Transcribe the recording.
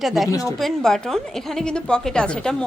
এটা দেখেন open button, এখানে কিন্তু পকেট আছে। এটা।